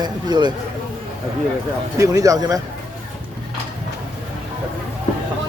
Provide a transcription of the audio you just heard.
พี่เขาเลย พี่เลย พี่คนนี้จะเอาใช่ไหม?